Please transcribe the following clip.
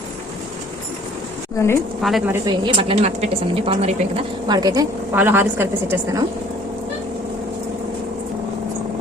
ఇదిగోండి, పాలు అయితే మరిగిపోయాయి. బట్టలన్నీ మడత పెట్టేసానండి. పాలు మరిగిపోయాయి కదా, వాడికైతే పాలు హార్లిక్స్ కలిపేసి ఇచ్చేస్తాను.